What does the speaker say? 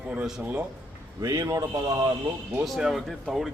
కార్పొరేషన్లో 1116 గోసేవకి తౌడు.